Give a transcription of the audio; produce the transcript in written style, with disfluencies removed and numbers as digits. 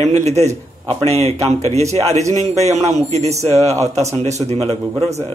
એમને લીધે જ આપણે કામ કરીએ છીએ. આ રિઝનિંગ ભાઈ હમણાં મૂકી દઈશ આવતા સન્ડે સુધીમાં લગભગ, બરાબર.